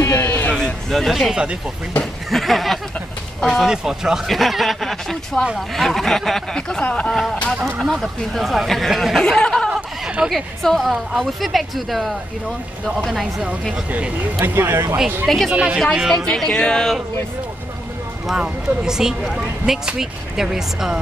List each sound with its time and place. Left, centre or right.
0.2 s a sound: left
0.6 s speech: centre
2.3 s speech: centre
7.6 s speech: centre
10.0 s a woman's voice: centre
14.4 s speech: right
15.2 s speech: centre
15.5 s speech: centre
16.3 s speech: centre
18.2 s speech: centre